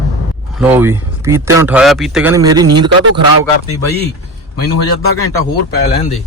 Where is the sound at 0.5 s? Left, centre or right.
Centre.